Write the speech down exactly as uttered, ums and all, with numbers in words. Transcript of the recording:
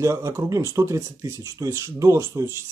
Округлим сто тридцать тысяч. То есть доллар стоит.